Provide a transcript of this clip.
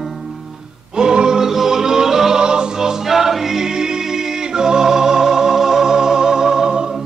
Por dolorosos caminos.